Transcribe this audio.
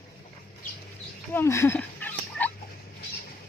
Wong.